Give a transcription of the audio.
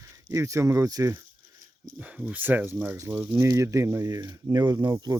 І в цьому році все змерзло, ні єдиної, ні одного плоду.